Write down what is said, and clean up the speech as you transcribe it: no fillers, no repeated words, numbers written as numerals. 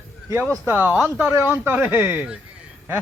কি অবস্থা? অন্তরে অন্তরে। হ্যাঁ।